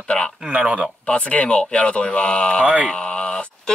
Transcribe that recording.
ったら、なるほど。罰ゲームをやろうと思います。はい。と